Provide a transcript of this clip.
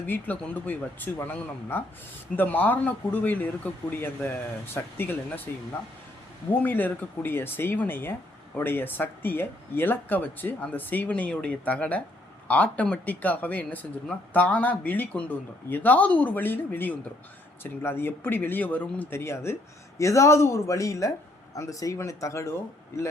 வீட்டில் கொண்டு போய் வச்சு வணங்கினோம்னா இந்த மாரண குடுவையில் இருக்கக்கூடிய அந்த சக்திகள் என்ன செய்யும்னா, பூமியில் இருக்கக்கூடிய செய்வினையை உடைய சக்தியை இழக்க வச்சு அந்த செய்வினையுடைய தகடை ஆட்டோமேட்டிக்காகவே என்ன செஞ்சிடும்னா தானாக வெளி கொண்டு வந்துடும். ஏதாவது ஒரு வழியில் வெளியே வந்துடும். சரிங்களா? அது எப்படி வெளியே வரும்னு தெரியாது. ஏதாவது ஒரு வழியில் அந்த செய்வனை தகடோ இல்லை.